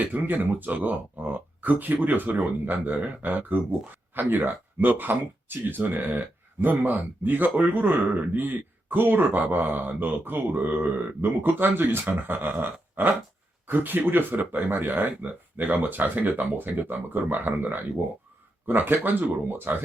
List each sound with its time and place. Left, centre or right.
0.0 s speech: right